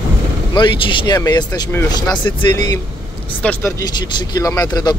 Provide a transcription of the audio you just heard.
No i ciśniemy, jesteśmy już na Sycylii. 143 km do